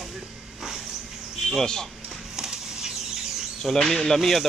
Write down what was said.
Yes. So la mia.